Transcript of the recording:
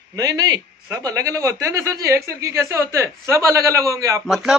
नहीं नहीं, सब अलग अलग होते हैं ना सर जी, एक सर की कैसे होते हैं, सब अलग अलग होंगे आपको। मतलब?